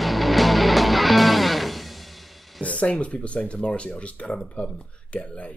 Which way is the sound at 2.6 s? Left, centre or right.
Left.